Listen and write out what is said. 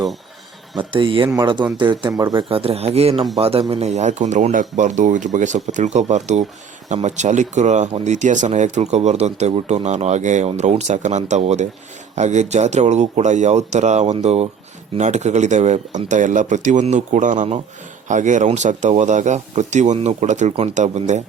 ಮತ್ತು ಏನು ಮಾಡೋದು ಅಂತ ಯೋಚನೆ ಮಾಡಬೇಕಾದ್ರೆ, ಹಾಗೇ ನಮ್ಮ ಬಾದಾಮಿನ ಯಾಕೆ ಒಂದು ರೌಂಡ್ ಹಾಕಬಾರ್ದು, ಇದ್ರ ಬಗ್ಗೆ ಸ್ವಲ್ಪ ತಿಳ್ಕೊಬಾರ್ದು, ನಮ್ಮ ಚಾಲುಕ್ಯರ ಒಂದು ಇತಿಹಾಸನ ಯಾಕೆ ತಿಳ್ಕೊಬಾರ್ದು ಅಂತ ಹೇಳ್ಬಿಟ್ಟು ನಾನು ಹಾಗೆ ಒಂದು ರೌಂಡ್ಸ್ ಹಾಕೋಣ ಅಂತ ಹೋದೆ. ಹಾಗೆ ಜಾತ್ರೆ ಒಳಗೂ ಕೂಡ ಯಾವ ಥರ ಒಂದು ನಾಟಕಗಳಿದ್ದಾವೆ ಅಂತ ಎಲ್ಲ ಪ್ರತಿಯೊಂದು ಕೂಡ ನಾನು ಹಾಗೆ ರೌಂಡ್ಸ್ ಹಾಕ್ತಾ ಹೋದಾಗ ಪ್ರತಿಯೊಂದು ಕೂಡ ತಿಳ್ಕೊಳ್ತಾ ಬಂದೆ.